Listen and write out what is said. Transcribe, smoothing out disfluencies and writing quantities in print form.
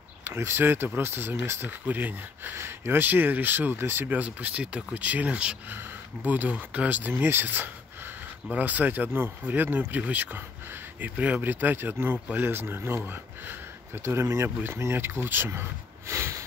И все это просто за место курения. И вообще я решил для себя запустить такой челлендж. Буду каждый месяц бросать одну вредную привычку и приобретать одну полезную, новую, которая меня будет менять к лучшему.